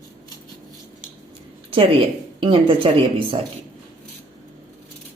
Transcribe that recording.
ഇങ്ങനത്തെ ചെറിയ പീസാക്കി.